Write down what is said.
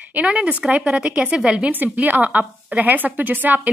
इन्होंने डिस्क्राइब करा था कैसे वेलबींग सिंपली आप रह सकते हो जिससे आप।